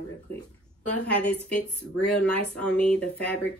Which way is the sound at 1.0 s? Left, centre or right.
Centre.